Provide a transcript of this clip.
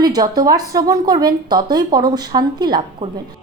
যতবার শ্রবণ করবেন ততই পরম শান্তি লাভ করবেন।